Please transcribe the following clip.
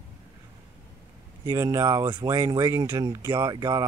Even with Wayne Wigington got